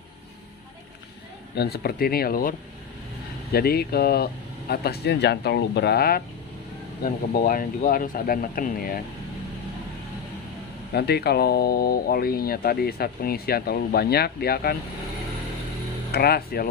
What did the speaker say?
Dan seperti ini ya lur. Jadi ke atasnya jangan terlalu berat dan ke bawahnya juga harus ada neken ya. Nanti kalau olinya tadi saat pengisian terlalu banyak, dia akan keras ya.